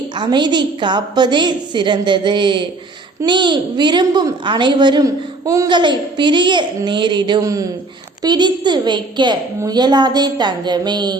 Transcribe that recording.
அமைதி காப்பதே சிறந்தது. நீ விரும்பும் அனைவரும் உங்களை பிரிய நேரிடும். பிடித்து வைக்க முயலாதே தங்கமே.